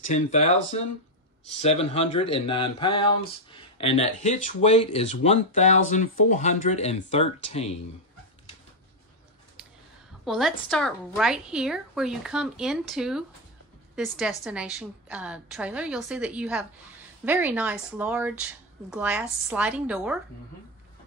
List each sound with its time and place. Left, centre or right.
0.0 s speech: centre
10.2 s a woman's voice: centre